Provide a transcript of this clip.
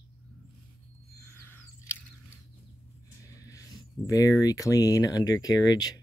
Very clean undercarriage.